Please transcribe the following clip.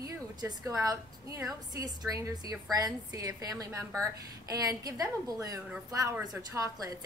You just go out, you know, see a stranger, see a friend, see a family member, and give them a balloon or flowers or chocolates.